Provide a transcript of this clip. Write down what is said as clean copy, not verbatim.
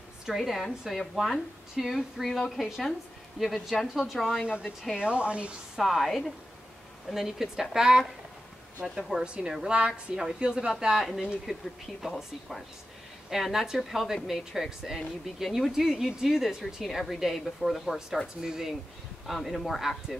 Straight in. So you have 1, 2, 3 locations. You have a gentle drawing of the tail on each side. And then you could step back, let the horse, relax, see how he feels about that, and then you could repeat the whole sequence. And that's your pelvic matrix, and you do this routine every day before the horse starts moving in a more active